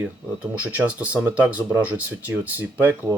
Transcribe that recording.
тому що часто саме так зображують святі отці пекло.